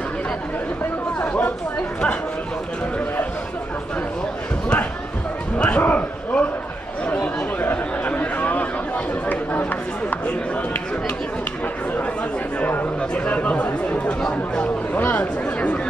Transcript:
Konec.